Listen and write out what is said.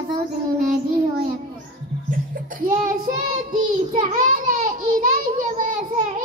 صوت يناديه ويقول: يا شادي تعالى إلي.